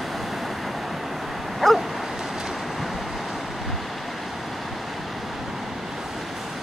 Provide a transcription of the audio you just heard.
(no speech)